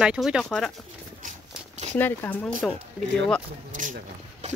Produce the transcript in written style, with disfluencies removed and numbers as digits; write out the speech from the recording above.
Naithogwi tongkha oro. Scenery kaham wng tong video o.